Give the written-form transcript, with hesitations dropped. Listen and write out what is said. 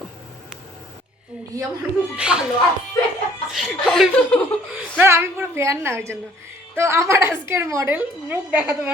আমার মুখ কালো আছে। না, আমি পুরো ফ্যান না, ওই জন্য। তো আমার আজকের মডেল মুখ দেখাতে।